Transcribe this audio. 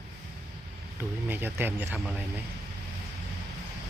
ดูที่แม่เจ้าแต้มจะทำอะไรไหม